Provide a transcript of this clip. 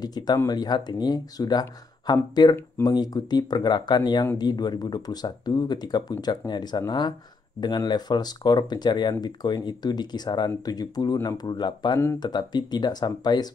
Jadi kita melihat ini sudah hampir mengikuti pergerakan yang di 2021 ketika puncaknya di sana dengan level skor pencarian Bitcoin itu di kisaran 70-68, tetapi tidak sampai.